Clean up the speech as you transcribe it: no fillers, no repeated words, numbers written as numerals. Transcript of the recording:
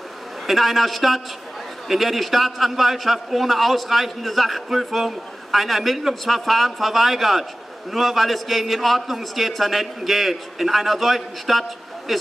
In einer Stadt, in der die Staatsanwaltschaft ohne ausreichende Sachprüfung ein Ermittlungsverfahren verweigert, nur weil es gegen den Ordnungsdezernenten geht. In einer solchen Stadt ist